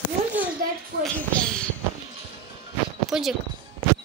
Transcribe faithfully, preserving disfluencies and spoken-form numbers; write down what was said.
Можно ждать котика. Котик.